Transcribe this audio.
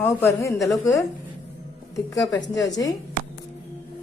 மாவு பாருங்கள், இந்த அளவுக்கு திக்காக பிசைஞ்சாச்சு.